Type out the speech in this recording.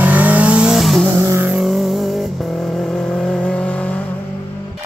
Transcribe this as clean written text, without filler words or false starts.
(no speech)